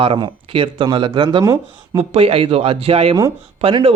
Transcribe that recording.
కీర్తనల గ్రంథము 35వ అధ్యాయము 12వ.